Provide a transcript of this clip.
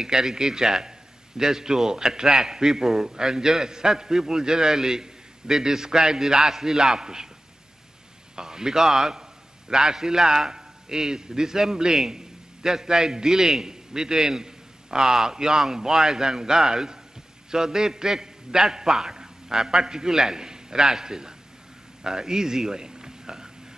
Caricature just to attract people, and such people generally, they describe the Raslila of Krishna. Because Raslila is resembling just like dealing between young boys and girls, so they take that part, particularly Raslila, easy way.